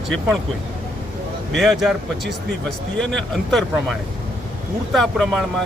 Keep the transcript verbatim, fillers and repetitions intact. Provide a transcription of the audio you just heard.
જે પણ કોઈ બે હજાર પચીસની વસ્તી અને અંતર પ્રમાણે પૂરતા પ્રમાણમાં.